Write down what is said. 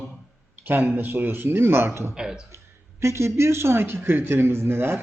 Kendine soruyorsun değil mi Bartu? Evet. Peki bir sonraki kriterimiz neler?